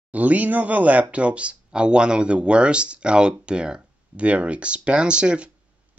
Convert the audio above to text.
Lenovo laptops are one of the worst out there. They're expensive,